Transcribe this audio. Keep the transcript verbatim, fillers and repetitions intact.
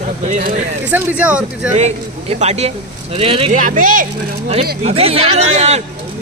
किशन पीछे और पीछे। ये पार्टी है। अरे अरे अबे अरे पीछे जा रहा है यार।